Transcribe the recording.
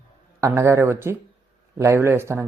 అన్నగారే వచ్చి లైవ్లో ఇస్తానని.